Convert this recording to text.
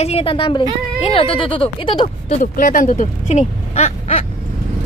Sini tante ambil. Ini loh, tuh, tuh, tuh, tuh. Itu tuh, tuh, tuh, kelihatan tuh, tuh. Sini. Ah, ah.